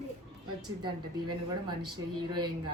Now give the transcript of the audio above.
వచ్చిద్దంట దీవెన కూడా మనిషి, హీరోయిన్.